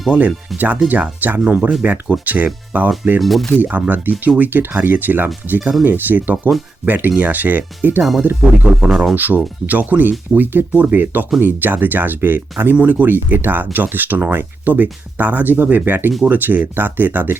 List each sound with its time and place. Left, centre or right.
0.1 s speech: right
3.2 s speech: centre
3.6 s speech: right
8.8 s speech: centre
9.1 s speech: right